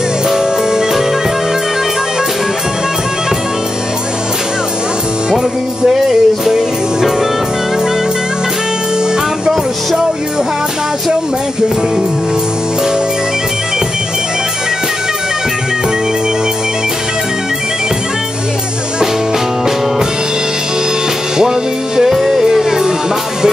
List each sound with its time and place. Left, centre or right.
0.3 s music: centre
5.9 s music: centre
21.4 s music: centre